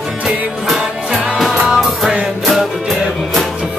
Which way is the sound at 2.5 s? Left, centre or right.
Centre.